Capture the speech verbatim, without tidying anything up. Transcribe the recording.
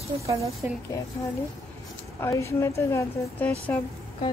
Colour fill किया खाली। और इसमें तो ज़्यादातर सब।